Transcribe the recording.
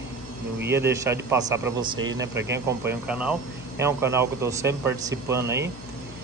Não ia deixar de passar para vocês, né? Para quem acompanha o canal, é um canal que eu tô sempre participando aí.